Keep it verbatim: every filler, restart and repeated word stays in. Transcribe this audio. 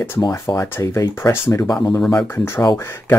To my Fire T V, press the middle button on the remote control, go